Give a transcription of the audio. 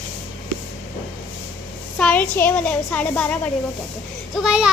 6:30 बजे, 12:30 बजे वो कहते हैं। तो गाइस।